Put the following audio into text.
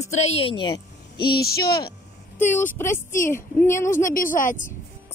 Настроение. И еще... Ты уж прости, мне нужно бежать.